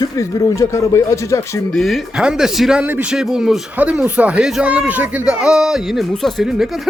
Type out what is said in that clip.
Sürpriz bir oyuncak arabayı açacak şimdi. Hem de sirenli bir şey bulmuş. Hadi Musa, heyecanlı bir şekilde. Aa, yine Musa senin ne kadar